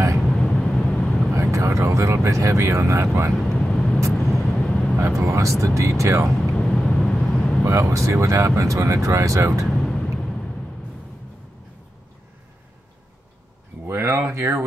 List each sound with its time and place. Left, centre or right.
0.3 s vehicle: centre
1.3 s vehicle: right
3.3 s vehicle: centre
4.6 s vehicle: centre
5.0 s speech: right
6.5 s vehicle: centre
7.6 s speech: right
9.8 s vehicle: centre
13.8 s a sound: right